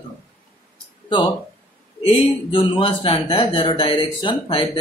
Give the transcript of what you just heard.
ତ ଏଇ ଯୋଉ ନୂଆ ଷ୍ଟ୍ରାଣ୍ଡଟା, ଯାର ଡାଇରେକ୍ସନ 5।